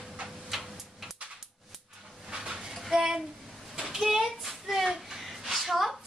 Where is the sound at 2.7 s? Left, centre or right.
Centre.